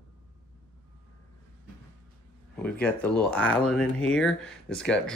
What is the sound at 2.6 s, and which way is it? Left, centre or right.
Speech, centre.